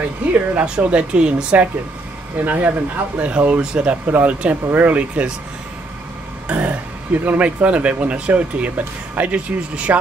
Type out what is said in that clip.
Right here, and I'll show that to you in a second. And I have an outlet hose that I put on it temporarily because you're going to make fun of it when I show it to you, but I just used a shop.